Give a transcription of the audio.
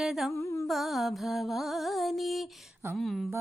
Jagdamba Bhavani Amba.